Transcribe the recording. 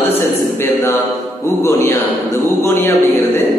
செல்ஸுக்கு பேர் தான் ஊகோனியா. இந்த ஊகோனியா அப்படிங்கிறது.